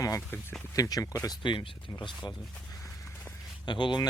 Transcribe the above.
В принципі, тим, чим користуємося, тим розказую. Головне.